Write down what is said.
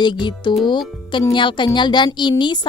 Gitu, kenyal-kenyal. Dan ini